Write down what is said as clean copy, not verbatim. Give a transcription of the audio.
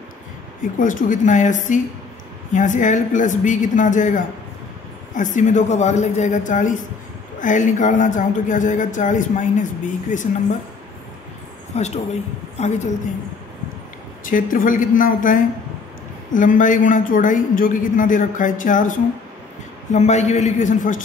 Equals to कितना है 80। यहाँ से L plus B कितना आ जाएगा, 80 में 2 का भाग लग जाएगा 40। तो L निकालना चाहूँ तो क्या आ जाएगा 40 minus B, equation number first हो गई। आगे चलते हैं, क्षेत्रफल कितना होता है, लंबाई गुणा चौड़ाई, जो कि कितना दे रखा है 400। लंबाई की value equation first.